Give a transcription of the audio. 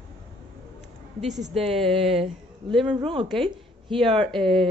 This is the living room, okay? Here.